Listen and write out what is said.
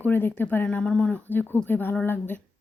করে দেখতে পারেন, আমার মনে হয় যে খুবই ভালো লাগবে।